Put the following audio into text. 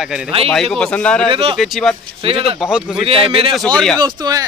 करें। देखो भाई को पसंद आ रहा है तो कितनी अच्छी बात, मुझे तो बहुत खुशी है, मेरे और भी दोस्तों हैं।